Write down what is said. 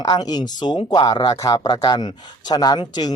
อ้างอิงสูงกว่าราคาประกัน ฉะนั้นจึง